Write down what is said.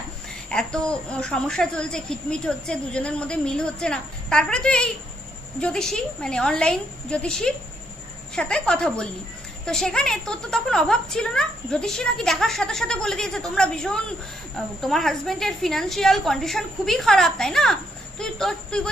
এত সমস্যা চলছে, খিটমিট হচ্ছে, দুজনের মধ্যে মিল হচ্ছে না। তারপরে তুই এই জ্যোতিষী মানে অনলাইন জ্যোতিষীর সাথে কথা বললি, তো সেখানে তোর তো তখন অভাব ছিল না। জ্যোতিষী নাকি দেখার সাথে সাথে বলে দিয়েছে তোমরা ভীষণ, তোমার হাজবেন্ডের ফিনান্সিয়াল কন্ডিশন খুবই খারাপ, তাই না? তুই।